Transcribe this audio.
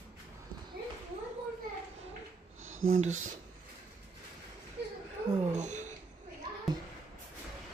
Windows. Oh.